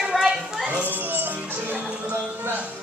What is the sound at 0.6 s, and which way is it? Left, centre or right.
Speech, right.